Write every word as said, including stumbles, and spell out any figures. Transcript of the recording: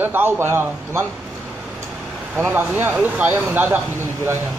Saya tahu padahal, cuman konotasinya lu kaya mendadak gitu dikiranya.